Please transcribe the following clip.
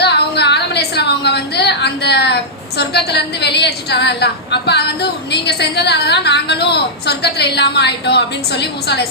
அவங்க ஆதம் அலைஹிஸ்ஸலாம் அவங்க வந்து அந்த சொர்க்கத்துல இருந்து வெளியேற்றிட்டாங்க எல்லாம். அப்ப வந்து நீங்க செஞ்சதாலதான் நாங்களும் சொர்க்கத்துல இல்லாம ஆயிட்டோம் அப்படின்னு சொல்லி மூசா.